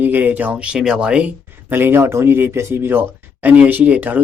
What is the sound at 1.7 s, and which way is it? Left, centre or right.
Speech, right.